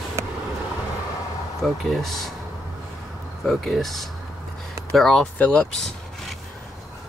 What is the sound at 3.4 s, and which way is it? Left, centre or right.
Speech, centre.